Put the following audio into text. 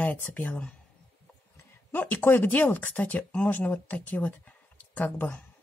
Белым. Ну и кое-где, вот, кстати, можно вот такие вот как бы.